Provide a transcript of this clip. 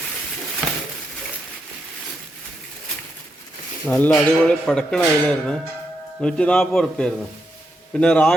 നല്ല അടിപൊളി പടക്കണ അയിലായിരുന്നു. 140 ഉറുപ്പ്യായിരുന്നു. പിന്നെ.